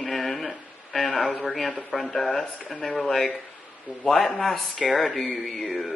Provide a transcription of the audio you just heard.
In, and I was working at the front desk, and they were like, what mascara do you use?